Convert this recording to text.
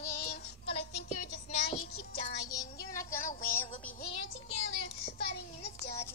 But I think you're just mad you keep dying. You're not gonna win. We'll be here together, fighting in this judgment.